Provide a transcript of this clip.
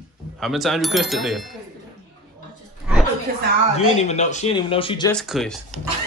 How many times you cussed today? I been cussing all day. You didn't even know. She didn't even know she just cussed.